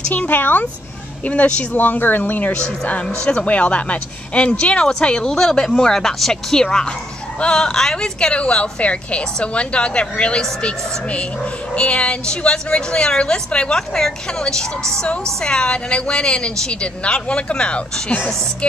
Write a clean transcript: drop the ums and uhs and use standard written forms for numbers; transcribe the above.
Pounds. Even though she's longer and leaner, she doesn't weigh all that much. And Jana will tell you a little bit more about Shakira. Well, I always get a welfare case, so one dog that really speaks to me. And she wasn't originally on our list, but I walked by her kennel and she looked so sad, and I went in and she did not want to come out. She was scared.